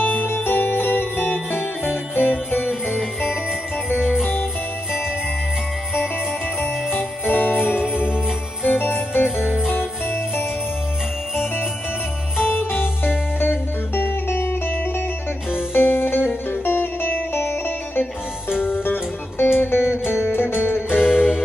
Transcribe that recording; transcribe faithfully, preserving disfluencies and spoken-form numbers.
(no speech)